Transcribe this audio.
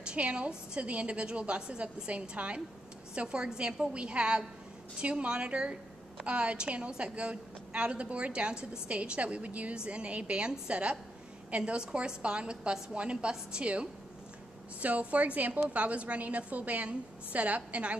Channels to the individual buses at the same time. So for example, we have two monitor channels that go out of the board down to the stage that we would use in a band setup, and those correspond with bus 1 and bus 2. So for example, if I was running a full band setup and I